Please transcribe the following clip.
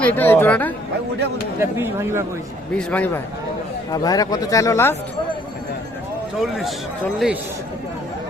এটা এই জোড়াটা 20 ভাঙিবা কইছে। 20 ভাঙিবা। আর ভাইরা কত চাইলো লাস্ট? 40। 40।